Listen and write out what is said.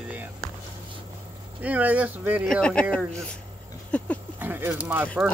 Anyway, this video here is my first.